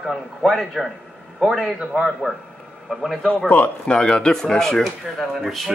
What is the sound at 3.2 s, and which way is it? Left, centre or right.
Speech, left.